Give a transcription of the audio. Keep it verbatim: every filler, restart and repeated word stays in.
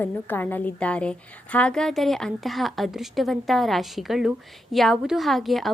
ಕಾಣಲಿದ್ದಾರೆ. ಹಾಗಾದರೆ ಅಂತಹ ಅದೃಷ್ಟವಂತ ರಾಶಿಗಳು ಯಾವುದು, ಹಾಗೆ?